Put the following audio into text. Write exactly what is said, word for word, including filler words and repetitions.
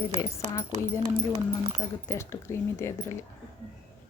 ಇದೆ, ಸಾಕು. ಇದೆ ನಮಗೆ ಒಂದು ಮಂತ್ ಆಗುತ್ತೆ, ಅಷ್ಟು ಕ್ರೀಮ್ ಇದೆ ಅದರಲ್ಲಿ.